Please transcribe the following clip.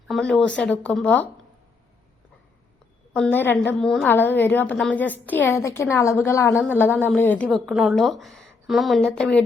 നമ്മൾ ലൂസ് എടുക്കുമ്പോൾ 1, 2, 3 അളവ് വരും. അപ്പം നമ്മൾ ജസ്റ്റ് ഏതൊക്കെയാണ് അളവുകളാണെന്നുള്ളതാണ് നമ്മൾ എഴുതി വെക്കണുള്ളൂ. നമ്മൾ മുന്നത്തെ വീഡിയോ.